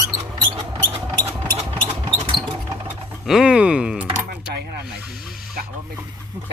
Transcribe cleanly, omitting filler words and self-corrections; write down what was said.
มั่นใจขนาดไหนถึงกะว่าไม่